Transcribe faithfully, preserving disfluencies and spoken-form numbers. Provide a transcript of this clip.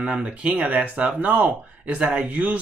I'm the king of that stuff. No, it's that I use.